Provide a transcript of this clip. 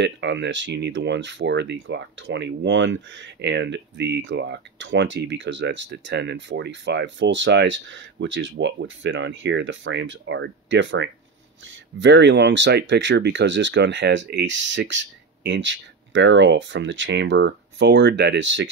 On this. You need the ones for the Glock 21 and the Glock 20 because that's the 10 and 45 full size, which is what would fit on here. The frames are different. Very long sight picture because this gun has a 6-inch barrel from the chamber forward. That is 6